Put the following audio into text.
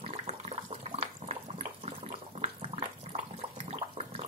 (no speech)